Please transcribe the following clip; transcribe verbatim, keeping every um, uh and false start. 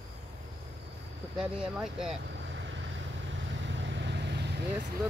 Put that in like that. Yes, a little.